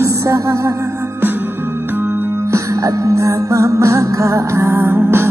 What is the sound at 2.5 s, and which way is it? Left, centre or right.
Music, right.